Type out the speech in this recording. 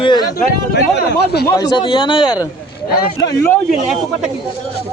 পয়সা দিয়া না यार।